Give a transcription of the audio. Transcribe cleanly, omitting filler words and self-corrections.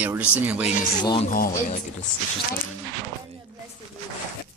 Yeah, we're just sitting here waiting in this long hallway. Like it's just a random hallway.